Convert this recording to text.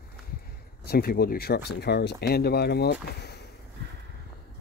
Some people do trucks and cars and divide them up.